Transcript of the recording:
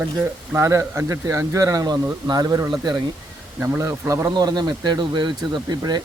5 4 5 5 പേരാണ് ഞങ്ങൾ വന്നത്. 4 പേര് വെള്ളത്തിൽ ഇറങ്ങി. നമ്മൾ ഫ്ലവർ എന്ന് പറഞ്ഞ മെത്തേഡ് ഉപയോഗിച്ച് തപ്പിയപ്പോഴേ.